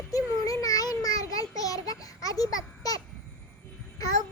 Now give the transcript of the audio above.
3 நாயன்மார்கள் பெயர்கள்: அதிபத்தர்.